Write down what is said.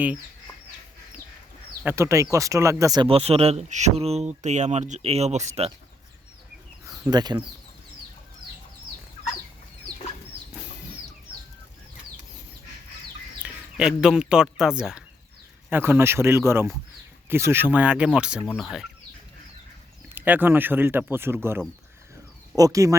এতটাই কষ্ট লাগতেছে, বছরের শুরুতেই আমার এই অবস্থা। দেখেন, একদম তরতাজা, এখনো শরীর গরম, কিছু সময় আগে মরছে মনে হয়, এখনো শরীরটা প্রচুর গরম। ও কি।